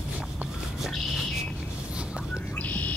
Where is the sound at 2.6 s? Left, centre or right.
Left.